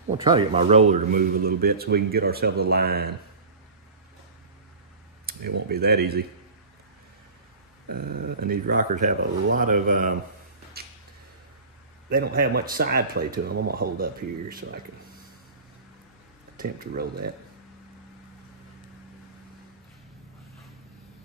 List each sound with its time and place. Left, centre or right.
0.2 s speech: centre; by 3.1 s right
5.7 s speech: right
7.9 s speech: right
10.8 s a sound: right
12.1 s speech: right
16.5 s speech: right